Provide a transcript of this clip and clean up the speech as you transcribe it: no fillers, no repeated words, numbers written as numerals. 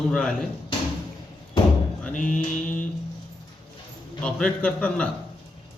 राहिले आणि ऑपरेट करताना.